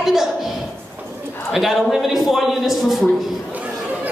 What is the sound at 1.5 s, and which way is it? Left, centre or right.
A man's voice, centre.